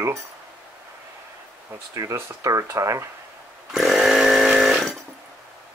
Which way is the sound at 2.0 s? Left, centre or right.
Right.